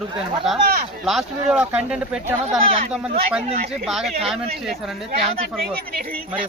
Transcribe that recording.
అనమాట. లాస్ట్ వీడియోలో కంటెంట్ పెట్టాను, దానికి ఎంతో మంది స్పందించి బాగా కామెంట్స్ చేశారండి. Thank you for. మరి.